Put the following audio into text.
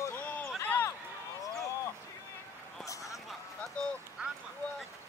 Satu, dua.